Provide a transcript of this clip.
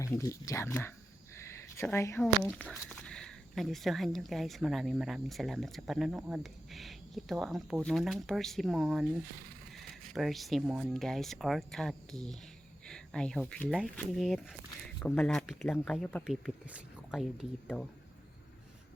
Hindi jama. So I hope nagustuhan nyo, guys. Maraming maraming salamat sa panonood. Ito ang puno ng persimmon. Persimmon, guys, or kaki. I hope you like it. Kung malapit lang kayo, papipitasin ko kayo dito.